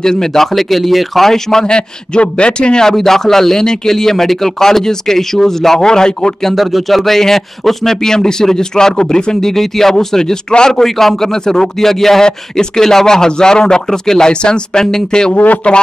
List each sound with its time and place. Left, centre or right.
0.0 s speech: centre
0.5 s speech: centre
1.3 s speech: centre
1.7 s speech: left
2.8 s speech: centre
5.9 s speech: left
6.5 s speech: centre; by 9.5 s left
9.5 s speech: centre
12.3 s speech: left
14.3 s speech: left
15.3 s speech: left